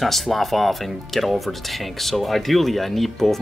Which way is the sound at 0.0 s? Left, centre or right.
Centre.